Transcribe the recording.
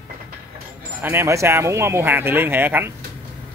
Anh em ở xa muốn mua hàng thì liên hệ Khánh.